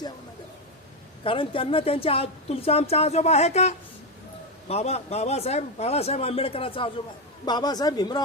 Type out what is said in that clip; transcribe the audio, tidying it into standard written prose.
यावं लागेल, कारण त्यांना त्यांच्या तुमचा आमचा आजोबा आहे का? बाबासाहेब बाळासाहेब आंबेडकरांचा आजोबा आहे, बाबासाहेब भीमराव.